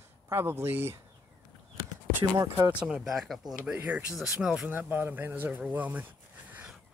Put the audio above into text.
Probably two more coats. I'm going to back up a little bit here because the smell from that bottom paint is overwhelming.